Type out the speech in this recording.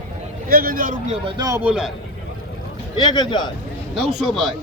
1000 રૂપિયા ભાઈ, 10 બોલાય. 1000, 900 ભાઈ.